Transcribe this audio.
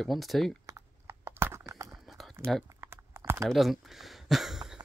It wants to. Oh my god, no. No, it doesn't.